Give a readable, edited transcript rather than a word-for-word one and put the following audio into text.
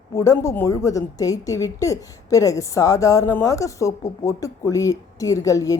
உடம்பு முழுவதும் தேய்த்துவிட்டு பிறகு சாதாரணமாக சோப்பு போட்டு குளித்தீர்கள்.